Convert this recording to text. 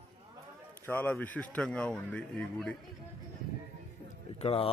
చాలా విశిష్టంగా ఉంది ఈ గుడి. ఇక్కడ.